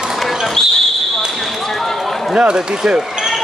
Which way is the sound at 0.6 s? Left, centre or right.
Centre.